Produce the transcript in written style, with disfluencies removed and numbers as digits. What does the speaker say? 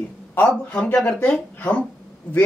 अब हम क्या करते हैं, हम।